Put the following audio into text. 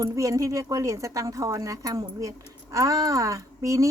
นเวียนที่เรียกว่าเหรียญสตังค์ทอนนะคะ หมุนเวียน ปีนี้